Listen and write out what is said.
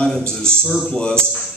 Items as surplus.